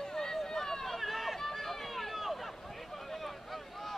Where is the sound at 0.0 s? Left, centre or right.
Centre.